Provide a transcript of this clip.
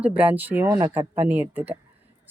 பிரான்ச்சையும் நான் கட் பண்ணி எடுத்துட்டேன்.